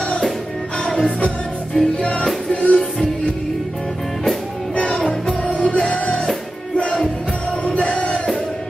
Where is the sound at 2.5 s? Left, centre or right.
Left.